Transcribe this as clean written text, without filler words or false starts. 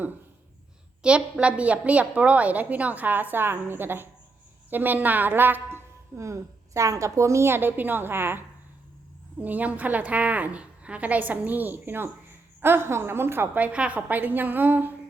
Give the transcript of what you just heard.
เก็บระเบียบเรียบร้อยได้พี่น้องคะ ช่างนี่ก็ได้ จะแม่นน่ารัก ช่างกับผัวเมียเด้อพี่น้องค่ะ อันนี้ยังบ่ทันละทานี่ หาก็ได้ส่ำนี้พี่น้อง เออ ห้องน้ำมนต์เข้าไป พาเข้าไปหรือยังเนาะ